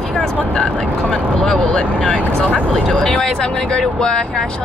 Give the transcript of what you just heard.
If you guys want that, like, comment below or let me know, because I'll happily do it. Anyways, I'm gonna go to work and I shall